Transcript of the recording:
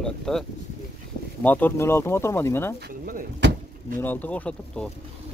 Holatda. Motor 06 motormi deyman, ha? Bilmadim. 06 ga o'xshab turibdi.